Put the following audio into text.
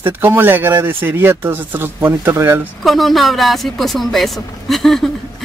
¿Usted cómo le agradecería todos estos bonitos regalos? Con un abrazo y pues un beso.